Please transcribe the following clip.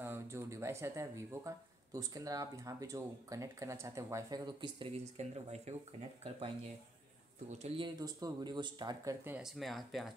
जो डिवाइस आता है वीवो का, तो उसके अंदर आप यहाँ पे जो कनेक्ट करना चाहते हैं वाईफाई का, तो किस तरीके से इसके अंदर वाईफाई को कनेक्ट कर पाएंगे। तो चलिए दोस्तों वीडियो को स्टार्ट करते हैं। ऐसे मैं यहाँ पे आ